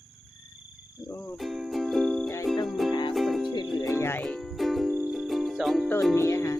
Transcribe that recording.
โอ้ ยายต้องมาหาคนช่วยเหลือยาย สองต้นนี้ค่ะ